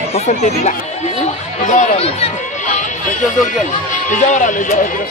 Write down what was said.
እዛወራለሁ።